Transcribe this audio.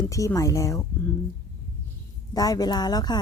ที่ใหม่แล้วได้เวลาแล้วค่ะ